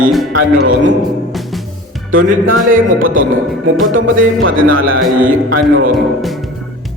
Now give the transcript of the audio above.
501, 9431 39 14 501.